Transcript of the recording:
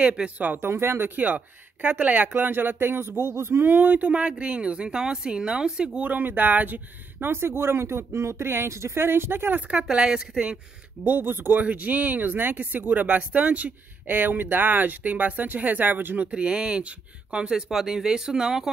Pessoal, estão vendo aqui, ó? Cattleya Aclandiae, ela tem os bulbos muito magrinhos, então assim, não segura a umidade, não segura muito nutriente, diferente daquelas cattleyas que tem bulbos gordinhos, né, que segura bastante umidade, tem bastante reserva de nutriente. Como vocês podem ver, isso não acontece.